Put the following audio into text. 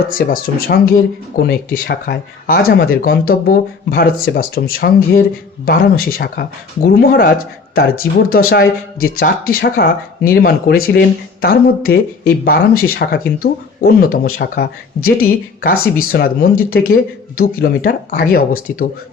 সেবাশ্রম সংঘের কোনো একটি শাখায়। আজ আমাদের গন্তব্য ভারত সেবাশ্রম সংঘের বারাণসী শাখা। গুরু মহারাজ তার জীবদ্দশায় যে চারটি শাখা নির্মাণ করেছিলেন তার মধ্যে এই বারাণসী শাখা কিন্তু অন্যতম শাখা, যেটি কাশী বিশ্বনাথ মন্দির থেকে 2 কিলোমিটার আগে অবস্থিত।